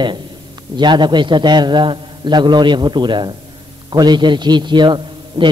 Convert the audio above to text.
Già da questa terra la gloria futura, con l'esercizio.